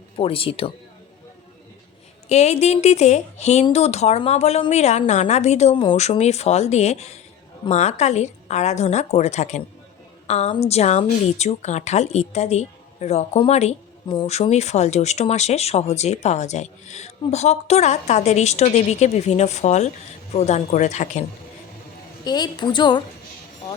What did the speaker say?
পরিচিত। এই দিনটিতে হিন্দু ধর্মাবলম্বীরা নানাবিধ মৌসুমি ফল দিয়ে মা কালীর আরাধনা করে থাকেন। আম, জাম, লিচু, কাঁঠাল ইত্যাদি রকমারি মৌসুমি ফল জ্যৈষ্ঠ মাসে সহজেই পাওয়া যায়। ভক্তরা তাদের ইষ্ট দেবীকে বিভিন্ন ফল প্রদান করে থাকেন। এই পুজোর।